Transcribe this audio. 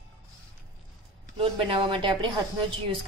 લોટ બનાવવા માટે આપણે હાથનો જ યુઝ.